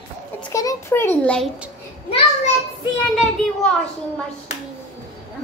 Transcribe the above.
It's getting pretty late. Now let's see under the washing machine.